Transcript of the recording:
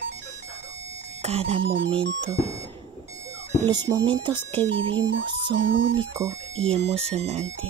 Cada momento, los momentos que vivimos son únicos y emocionantes.